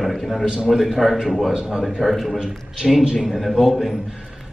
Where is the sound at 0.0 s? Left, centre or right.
Centre.